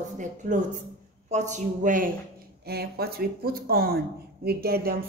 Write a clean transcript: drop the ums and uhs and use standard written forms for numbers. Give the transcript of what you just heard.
Of the clothes, what you wear and what we put on, we get them.